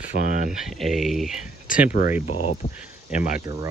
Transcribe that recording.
Find a temporary bulb in my garage.